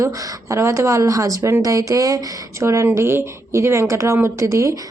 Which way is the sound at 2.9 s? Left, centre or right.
Right.